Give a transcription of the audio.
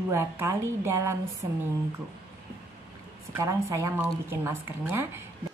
Dua kali dalam seminggu. Sekarang saya mau bikin maskernya.